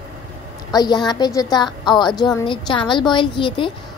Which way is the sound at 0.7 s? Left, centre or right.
Centre.